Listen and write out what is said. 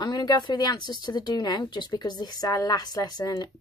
I'm going to go through the answers to the do now, just because this is our last lesson.